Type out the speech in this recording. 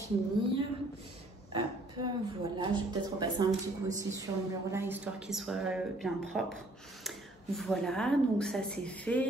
Finir. Hop, voilà, je vais peut-être repasser un petit coup aussi sur le mur là, histoire qu'il soit bien propre. Voilà, donc ça c'est fait.